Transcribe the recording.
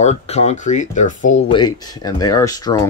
Are concrete, they're full weight, and they are strong.